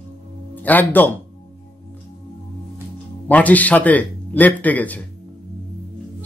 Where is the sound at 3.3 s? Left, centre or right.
Centre.